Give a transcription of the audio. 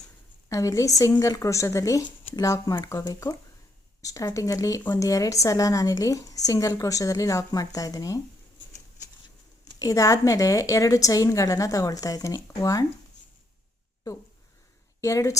ನಾವಿಲ್ಲಿ single ಕ್ರೋಶದಲ್ಲಿ lock ಮಾಡ್ಕೋಬೇಕು. ಸ್ಟಾರ್ಟಿಂಗಲ್ಲಿ ಒಂದು ಎರಡು ಸಲ ನಾನಿಲ್ಲಿ ಸಿಂಗಲ್ ಕ್ರೋಶದಲ್ಲಿ ಲಾಕ್ ಮಾಡ್ತಾ ಇದ್ದೀನಿ. ಇದಾದಮೇಲೆ ಎರಡು ಚೈನ್ಗಳನ್ನು ತಗೊಳ್ತಾ ಇದ್ದೀನಿ. 1, 2, ಎರಡು.